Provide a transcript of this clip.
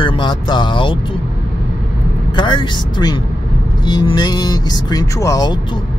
Fermata Auto, Car Stream e nem Screen to Auto.